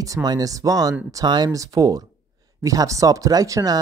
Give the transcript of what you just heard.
Minus 1 times 4. We have subtraction.